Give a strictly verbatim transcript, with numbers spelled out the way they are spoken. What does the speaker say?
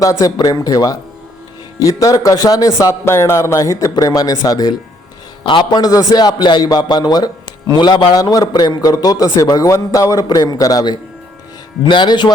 प्रेम ठेवा. इतर कशाने साधता येणार नाही ते प्रेमाने साधेल. आपण जसे आपल्या आईबापांवर, मुलाबाळांवर प्रेम करतो, तसे भगवंतावर प्रेम करावे. ज्ञानेश्वर.